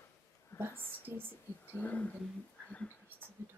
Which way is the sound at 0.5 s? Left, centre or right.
Left.